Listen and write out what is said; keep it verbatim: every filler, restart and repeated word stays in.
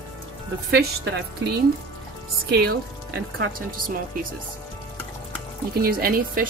The fish that I've cleaned, scaled, and cut into small pieces. You can use any fish.